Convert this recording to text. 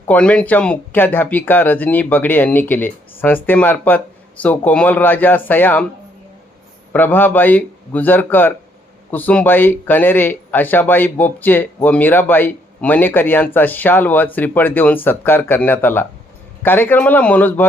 कॉन्व्हेंटच्या मुख्याध्यापिका रजनी बगडे यांनी केले. संस्थेमार्फत सौ कोमलराजा सयाम, प्रभाबाई गुजरकर, कुसुमबाई कनेरे, आशाबाई बोपचे व मीराबाई मनेकर यांचा शाल व श्रीफळ देऊन सत्कार करण्यात आला. कार्यक्रमाला मनोजभाऊ.